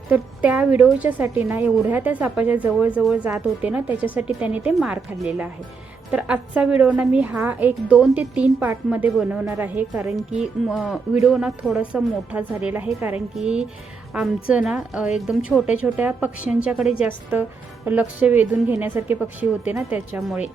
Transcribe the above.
तर त्या व्हिडिओच्यासाठी ना एवढ्या त्या सापाच्या जवळजवळ जात होते ना, त्याच्यासाठी त्यांनी ते मार खाल्लेला आहे. तर आजचा व्हिडिओ ना मी हा एक 2 ते 3 पार्टमध्ये बनवणार आहे, कारण की व्हिडिओ ना थोडासा मोठा झालेला आहे, कारण की आमचं ना एकदम छोट्या छोट्या पक्ष्यांच्याकडे जास्त लक्ष वेधून घेण्यासारखे पक्षी होते ना, त्याच्यामुळे.